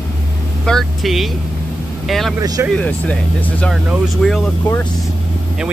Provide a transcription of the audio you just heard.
30, and I'm going to show you this today. This is our nose wheel, of course, and we